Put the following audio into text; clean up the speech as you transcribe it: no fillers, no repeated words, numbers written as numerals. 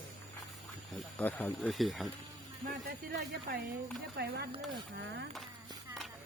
ก็ทำวิธีครับ มาแต่ที่เลิกจะไปวัดเลิกหา